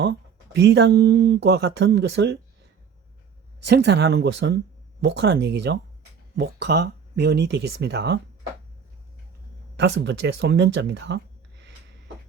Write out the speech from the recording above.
비단과 같은 것을 생산하는 곳은 목화란 얘기죠. 목화면이 되겠습니다. 다섯 번째 손면자입니다.